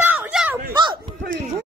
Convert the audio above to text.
No, fuck. Please.